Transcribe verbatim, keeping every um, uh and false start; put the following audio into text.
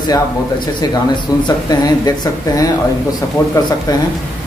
से आप बहुत अच्छे अच्छे गाने सुन सकते हैं, देख सकते हैं और इनको सपोर्ट कर सकते हैं।